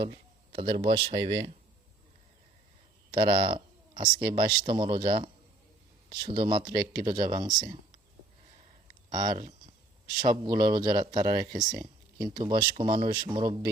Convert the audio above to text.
তাদের বয়স হইবে, তারা আজকে 22তম রোজা, শুধুমাত্র একটি রোজা ভাঙছে, আর সবগুলো রোজা তারা রেখেছে। কিন্তু বয়স্ক মানুষ, মুরব্বী।